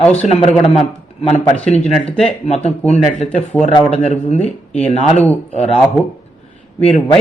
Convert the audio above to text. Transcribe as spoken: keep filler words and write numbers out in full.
House number కూడా మనం మనం పరిశీలించినట్లయితే మొత్తం కూడినట్లయితే ఫోర్ రావడం జరుగుతుంది. ఈ నాలుగు రాహు. వీరు.